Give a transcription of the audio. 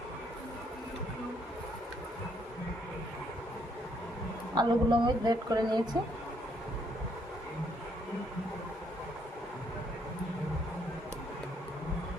আলুগুলো আমি গ্রেট করে নিয়েছি।